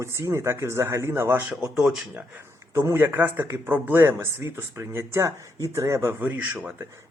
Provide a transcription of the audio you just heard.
Емоційний, так і взагалі на ваше оточення. Тому якраз таки проблеми світосприйняття і треба вирішувати.